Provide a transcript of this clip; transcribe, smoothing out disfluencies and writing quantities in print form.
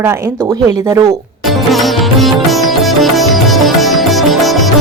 ಎಂದು ಹೇಳಿದರು.